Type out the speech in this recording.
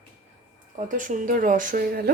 কত সুন্দর রস হয়ে গেল।